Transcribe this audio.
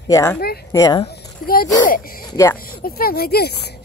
Yeah. Remember? Yeah. You gotta do it. Yeah. With fun like this.